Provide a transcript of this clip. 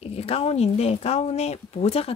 이게 가운인데 가운에 모자가